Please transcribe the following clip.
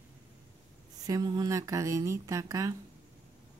Hacemos una cadenita acá.